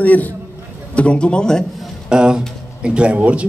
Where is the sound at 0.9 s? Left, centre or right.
Left.